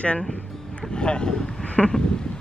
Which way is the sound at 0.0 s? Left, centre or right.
Left.